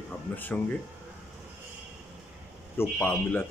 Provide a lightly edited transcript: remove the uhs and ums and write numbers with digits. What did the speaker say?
ভাবনার সঙ্গে কেউ পা মেলাতে।